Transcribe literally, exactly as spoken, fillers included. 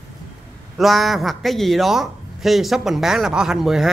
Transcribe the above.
Loa hoặc cái gì đó khi shop mình bán là bảo hành mười hai.